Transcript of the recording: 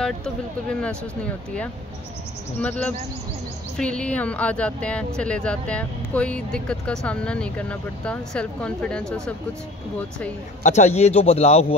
तो बिल्कुल भी महसूस नहीं होती है, मतलब फ्रीली हम आ जाते हैं, चले जाते हैं, कोई दिक्कत का सामना नहीं करना पड़ता। सेल्फ कॉन्फिडेंस और सब कुछ बहुत सही। अच्छा, ये जो बदलाव हुआ।